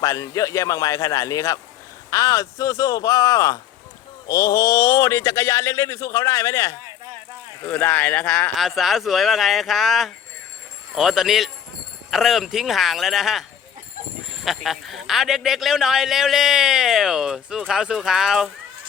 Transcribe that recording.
ปั่นเยอะแยะมากมายขนาดนี้ครับ อ้าวสู้ๆพ่อ โอ้โหนี่จักรยานเล็กๆนี่สู้เขาได้ไหมเนี่ย ได้ สู้ได้นะคะอาสาวสวยว่าไงคะ โอ้ตอนนี้ เริ่มทิ้งห่างแล้วนะฮะ เอาเด็กๆเร็วหน่อยเร็วๆสู้เขาสู้เขา